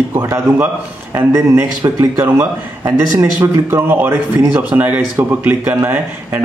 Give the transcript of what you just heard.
को हटा दूंगा and then next पे क्लिक करूंगा। एंड जैसे नेक्स्ट पे क्लिक करूंगा और एक फिनिश ऑप्शन आएगा, इसके ऊपर क्लिक करना है। एंड।